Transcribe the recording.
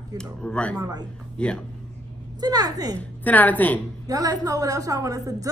You know, in my life. Yeah. 10 out of 10. 10 out of 10. Y'all let us know what else y'all want us to do.